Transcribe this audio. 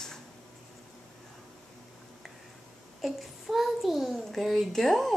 It's floating. Very good.